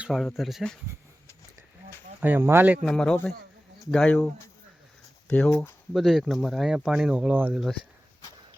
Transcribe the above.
વાવેતર છે. અહીંયા માલ એક નંબર હો ભાઈ, ગાયો, ભેહું બધું એક નંબર. અહીંયા પાણીનો હોળો આવેલો છે.